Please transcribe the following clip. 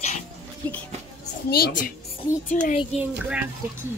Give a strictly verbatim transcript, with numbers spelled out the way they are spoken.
Sneak to, sneak to again, grab the key.